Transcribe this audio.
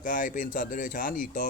กลายเป็นสัตว์เดรัจฉานอีกต่อ